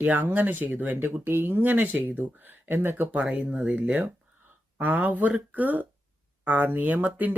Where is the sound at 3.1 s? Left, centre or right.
Centre.